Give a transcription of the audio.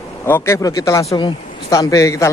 Oke bro, kita langsung standby, kita.